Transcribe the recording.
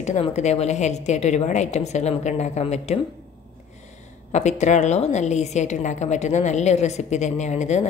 നമുക്ക് ഇതേപോലെ ഹെൽത്തി ആയിട്ട് ഒരുപാട് ഐറ്റംസുകൾ നമുക്ക് ഉണ്ടാക്കാൻ പറ്റും. അപ്പോൾ ഇത്രയുള്ളൂ, നല്ല ഈസി ആയിട്ട് ഉണ്ടാക്കാൻ പറ്റുന്ന നല്ലൊരു റെസിപ്പി തന്നെയാണിത്.